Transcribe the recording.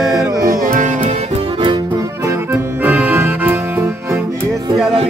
Y si a la